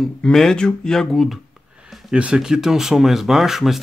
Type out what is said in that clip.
médio e agudo. Esse aqui tem um som mais baixo, mas